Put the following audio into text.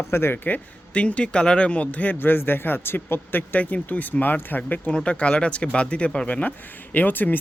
আপনাদেরকে তিনটি কালারের মধ্যে ড্রেস দেখাচ্ছি, প্রত্যেকটাই কিন্তু স্মার্ট থাকবে, কোনোটা কালার আজকে বাদ দিতে পারবে না। এ হচ্ছে।